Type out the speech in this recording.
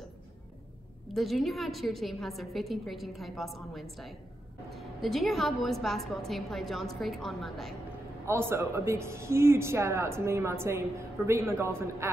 The junior high cheer team has their 15th region KPOS on Wednesday. The junior high boys basketball team played Johns Creek on Monday. Also, a big, huge shout out to me and my team for beating Magoffin.